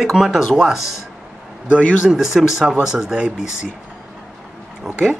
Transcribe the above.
Make matters worse, they are using the same servers as the IEBC. Okay?